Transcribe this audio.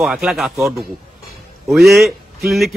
Ka tila k'a tɔ dogo. O ye clinique.